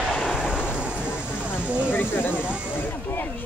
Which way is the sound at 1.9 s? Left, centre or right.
Left.